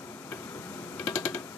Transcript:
(no speech)